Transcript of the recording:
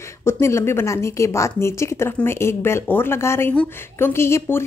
उतनी लंबी बनाने के बाद नीचे की तरफ मैं एक बेल और लगा रही हूँ, क्योंकि ये पूरी।